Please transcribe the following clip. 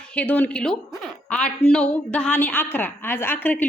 हे 2 किलो, 8, 9, 10 आणि 11. आज 11 किलो.